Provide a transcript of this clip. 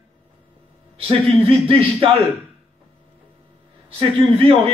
C'est une vie digitale. C'est une vie en